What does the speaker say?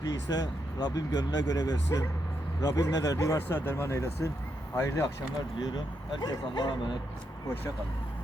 İse Rabbim gönlüne göre versin. Rabbim ne derdi varsa derman eylesin. Hayırlı akşamlar diliyorum. Herkes Allah'a emanet. Hoşça kalın.